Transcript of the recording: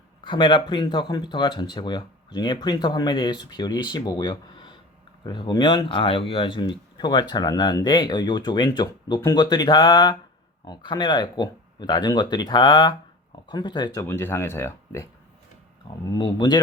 카메라, 프린터, 컴퓨터가 전체고요. 그 중에 프린터 판매 대수 비율이 15고요. 그래서 보면 아, 여기가 지금 표가 잘 안 나는데 요쪽 왼쪽 높은 것들이 다 카메라였고 낮은 것들이 다 컴퓨터였죠, 문제상에서요. 네. 뭐 문제를.